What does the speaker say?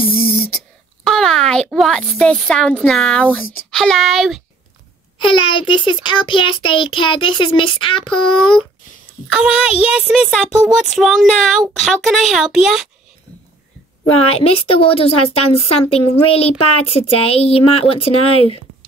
Alright, what's this sound now? Hello? Hello, this is LPS Daycare. This is Miss Apple. Alright, yes, Miss Apple, what's wrong now? How can I help you? Right, Mr. Waddles has done something really bad today. You might want to know.